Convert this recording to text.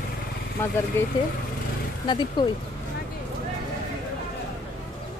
মাজার গেটে। নাদিব কই?